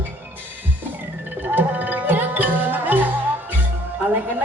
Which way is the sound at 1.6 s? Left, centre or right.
Right.